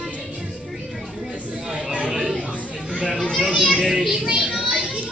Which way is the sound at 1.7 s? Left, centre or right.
Right.